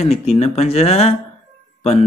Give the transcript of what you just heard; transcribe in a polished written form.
आणि 3 पंजा.